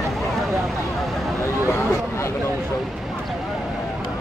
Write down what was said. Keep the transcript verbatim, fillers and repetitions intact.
Aangenomen zo.